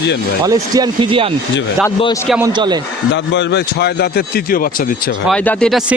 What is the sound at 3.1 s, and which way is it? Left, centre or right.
Speech, left.